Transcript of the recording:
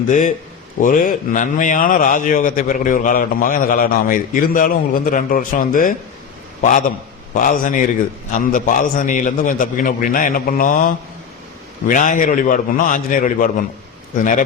வந்து ஒரு நன்மையான ராஜயோகத்தை பெறக்கூடிய ஒரு காலகட்டமாக இந்த காலகட்டம் அமையுது. இருந்தாலும் உங்களுக்கு வந்து 2 வருஷம் வந்து பாதசனி இருக்குது. அந்த பாதசனியிலேருந்து கொஞ்சம் தப்பிக்கணும் அப்படின்னா என்ன பண்ணும்? விநாயகர் வழிபாடு பண்ணணும், ஆஞ்சநேயர் வழிபாடு பண்ணணும். இது நிறைய.